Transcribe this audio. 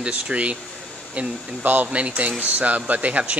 Industry involve many things, but they have changed.